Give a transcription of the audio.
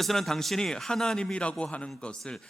당신이 하나님이라고 하는 것을